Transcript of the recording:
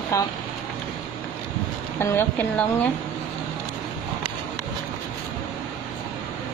Cong. Phần gốc chân lông nhé.